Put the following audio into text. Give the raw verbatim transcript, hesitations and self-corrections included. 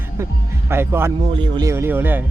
ไปก่อนหมู่เร็วเร็วเร็วเลย